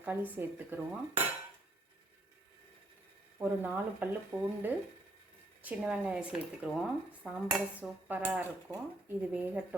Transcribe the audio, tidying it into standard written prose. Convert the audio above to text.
தக்காளி சேர்த்துக்கிடுவோம். ஒரு 4 பல்லு பூண்டு, சின்ன வெங்காயம் சேர்த்துக்கிடுவோம். சாம்பார் சூப்பராக இருக்கும். இது வேகட்டும்.